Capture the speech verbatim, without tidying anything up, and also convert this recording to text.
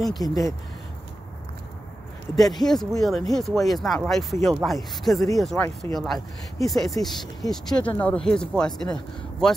Thinking that that his will and his way is not right for your life, because it is right for your life. He says his, his children know his voice, and the voice.